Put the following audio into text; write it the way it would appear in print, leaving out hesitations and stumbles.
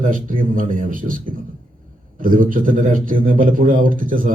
രാഷ്ട്രീയം എന്നാണ് ഞാൻ വിശ്വസിക്കുന്നത്. പ്രതിപക്ഷത്തിന്റെ രാഷ്ട്രീയം ഞാൻ പലപ്പോഴും ആവർത്തിച്ച.